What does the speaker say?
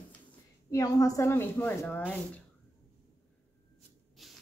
Y vamos a hacer lo mismo del lado de adentro.